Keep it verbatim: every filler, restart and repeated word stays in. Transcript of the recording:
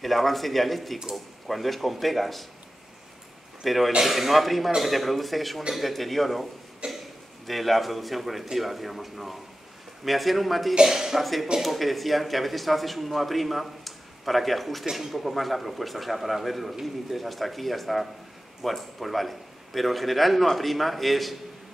El avance dialéctico, cuando es con pegas. Pero el, el noa prima lo que te produce es un deterioro de la producción colectiva, digamos, no. Me hacían un matiz hace poco que decían que a veces tú haces un noa prima para que ajustes un poco más la propuesta, o sea, para ver los límites hasta aquí, hasta... Bueno, pues vale. Pero en general el noa prima es